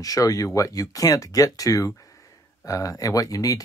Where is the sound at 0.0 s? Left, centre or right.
Left.